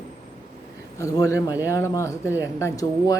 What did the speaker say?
അതുപോലെ മലയാള മാസത്തിലെ രണ്ടാം ചൊവ്വാഴ്ച.